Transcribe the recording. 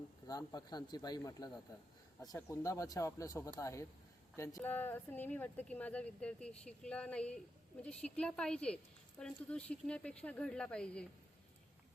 रानपाखरांची बाई म्हटलं जातं, अशा कुंदा बच्छाव आपल्यासोबत आहेत. त्यांची मला असं नेहमी वाटतं की माझा विद्यार्थी शिकला नाही, म्हणजे शिकला पाहिजे, परंतु तो शिकण्यापेक्षा घडला पाहिजे.